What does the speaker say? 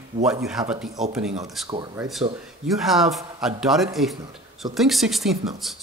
what you have at the opening of the score, right? So you have a dotted eighth note. So think 16th notes.